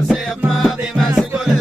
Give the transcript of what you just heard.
سيف ماضي مسقول.